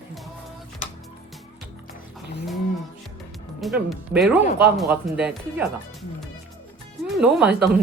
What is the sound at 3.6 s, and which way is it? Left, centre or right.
Speech, centre.